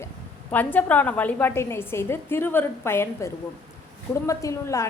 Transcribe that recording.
பஞ்சபுராண வழிபாட்டினை செய்து திருவருட்பயன் பெறுவோம். குடும்பத்தில் உள்ள.